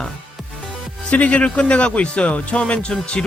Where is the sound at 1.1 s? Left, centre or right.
Left.